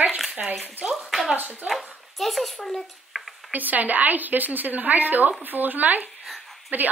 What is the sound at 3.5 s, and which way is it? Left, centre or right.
A woman's voice, right.